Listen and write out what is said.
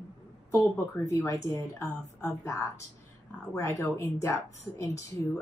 full book review I did of that, where I go in depth into